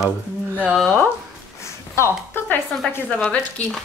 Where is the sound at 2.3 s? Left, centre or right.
Left.